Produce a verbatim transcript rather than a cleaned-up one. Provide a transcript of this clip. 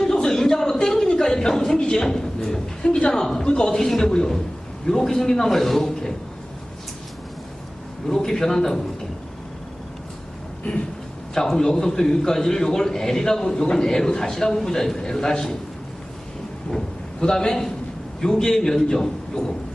줘서 인장으로 땡기니까 얘 변형 생기지? 네. 생기잖아. 그러니까 어떻게 생겨버려? 요렇게 생긴단 말이야. 요렇게. 요렇게 변한다고, 이렇게. 자, 그럼 여기서부터 여기까지를 요걸 L이라고, 요건 L로 다시라고 보자, 이거. L로 다시. 그 다음에 요게 면적, 요거.